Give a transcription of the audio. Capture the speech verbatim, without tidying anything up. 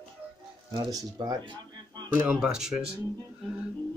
Now this is back. Run it on batteries.